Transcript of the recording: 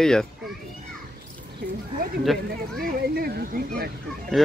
Yes.